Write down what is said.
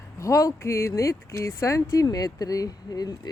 Голки, нитки, сантиметри.